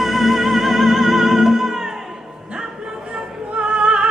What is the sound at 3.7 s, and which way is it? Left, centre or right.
Music, right.